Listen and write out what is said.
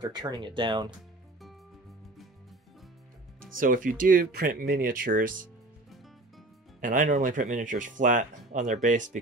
They're turning it down. So if you do print miniatures, and I normally print miniatures flat on their base.